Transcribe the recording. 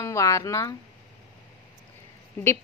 Warna.